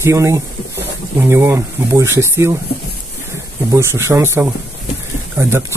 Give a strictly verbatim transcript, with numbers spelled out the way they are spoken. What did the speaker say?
Активный, у него больше сил и больше шансов адаптироваться.